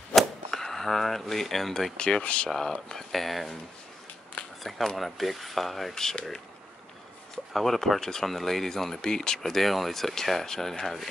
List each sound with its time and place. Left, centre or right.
0.1 s cap gun: centre
1.3 s speech: centre
2.0 s speech: left
3.0 s speech: centre
4.6 s speech: centre
7.5 s speech: centre
9.5 s speech: centre